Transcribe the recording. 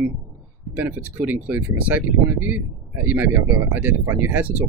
Benefits could include, from a safety point of view, you may be able to identify new hazards or